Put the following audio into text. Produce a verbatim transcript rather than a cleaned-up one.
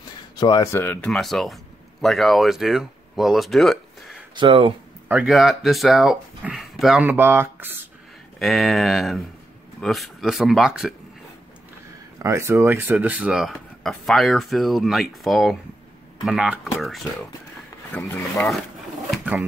So I said to myself, like I always do, well, let's do it. So I got this out, found the box, and let's, let's unbox it. All right, so like I said, this is a, a Firefield Nightfall monocular. So it comes in the box, comes